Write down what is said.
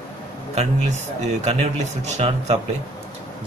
Continuously switched on supply.